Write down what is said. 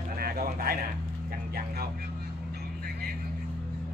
Nè, có con tải nè, chằn chằn không?